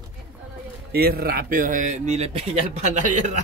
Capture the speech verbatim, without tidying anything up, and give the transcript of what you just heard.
Y es rápido, eh, ni le pegué al panal y es rápido.